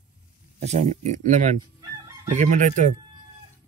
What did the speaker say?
Asan laman? Lagay mo na ito.